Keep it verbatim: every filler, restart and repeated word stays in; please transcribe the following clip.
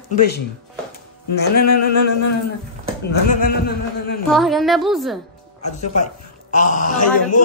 Um beijinho. Não, não, não, não, não, não, não, não, não, não, não, não, não, não. Tá largando minha blusa. A do seu pai. Ai, amor.